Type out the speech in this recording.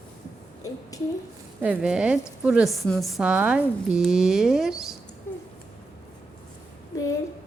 2. Evet. Burasını say. 1. 1.